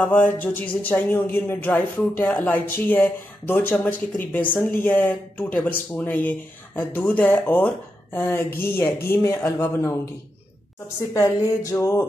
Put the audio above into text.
जो चीज़ें चाहिए होंगी उनमें ड्राई फ्रूट है, इलायची है, 2 चम्मच के करीब बेसन लिया है, 2 टेबल स्पून है ये, दूध है और घी है। घी में हलवा बनाऊंगी। सबसे पहले जो